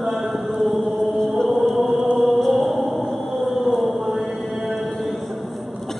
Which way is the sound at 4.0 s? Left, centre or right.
Centre.